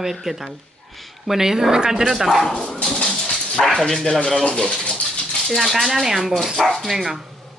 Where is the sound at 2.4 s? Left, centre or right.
Centre.